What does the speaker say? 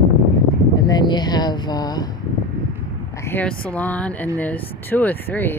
And then you have a hair salon, and there's two or three.